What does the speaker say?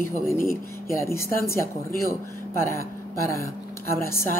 hijo venir y a la distancia corrió para abrazar.